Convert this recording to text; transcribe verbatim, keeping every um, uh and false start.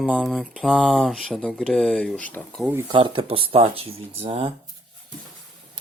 Mamy planszę do gry już taką i kartę postaci widzę.